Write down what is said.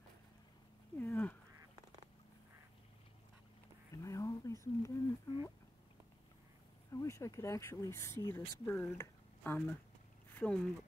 Yeah. Am I all the way zoomed in? No. I wish I could actually see this bird on the film.